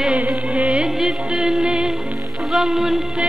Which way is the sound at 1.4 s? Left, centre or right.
Centre.